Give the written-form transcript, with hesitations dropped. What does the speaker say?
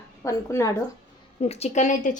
పనుకున్నాడు. ఇంక చికెన్ అయితే.